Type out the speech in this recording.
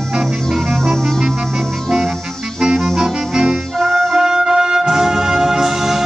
(no speech)